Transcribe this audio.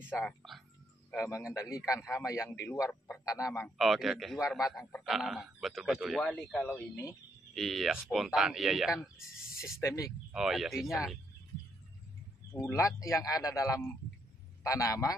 Bisa mengendalikan hama yang di luar pertanaman. Oke. Di luar batang pertanaman. Betul betul ya. Kecuali kalau ini iya, spontan, iya. Ini kan sistemik. Oh iya, artinya sistemik. Ulat yang ada dalam tanaman.